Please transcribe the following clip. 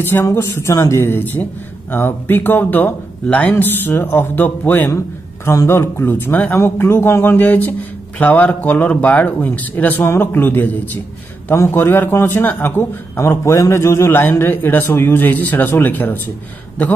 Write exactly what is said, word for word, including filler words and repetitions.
କିଛି ଆମକୁ ସୂଚନା ଦିଆଯାଇଛି। Pick up the lines of the poem from the clues. ମାନେ ଆମକୁ କ୍ଲୁ କ'ଣ କ'ଣ ଦିଆଯାଇଛି? Flower, colour, bird, wings, ଏଇଟା ସବୁ ଆମର କ୍ଲୁ ଦିଆଯାଇଛି। ତ ଆମକୁ କରିବାର କ'ଣ ଅଛି ନା, ଆକୁ ଆମର ପୋଏମ୍ରେ ଯୋଉ ଯୋଉ ଲାଇନ୍ରେ ଏଇଟା ସବୁ ୟୁଜ୍ ହେଇଛି, ସେଇଟା ସବୁ ଲେଖିବାର ଅଛି। ଦେଖ।